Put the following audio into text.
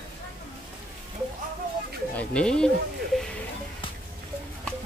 Nah, ini.